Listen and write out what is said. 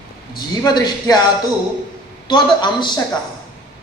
ജീവദൃഷ്ട്യാ തു ത്വദ് അംശകഃ.